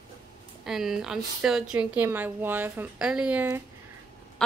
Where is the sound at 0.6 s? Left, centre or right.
Centre.